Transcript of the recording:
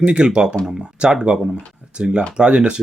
Technical பார்ப்போம், நம்ம chart பார்ப்போம் நம்ம, சரிங்களா? ப்ராஜ் இண்டஸ்ட்ரி.